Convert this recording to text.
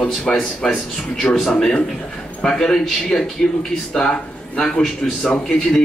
Quando se vai se discutir orçamento, para garantir aquilo que está na Constituição, que é direito.